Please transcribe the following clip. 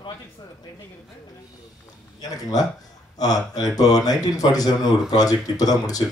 எனக்குங்களா? இப்போ 1947 ஒரு ப்ராஜெக்ட் இப்போ தான் முடிச்சிருக்கேன்.